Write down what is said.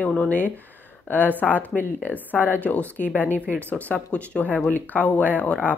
उन्होंने साथ में सारा जो उसकी बेनिफिट्स और सब कुछ जो है वो लिखा हुआ है और आप।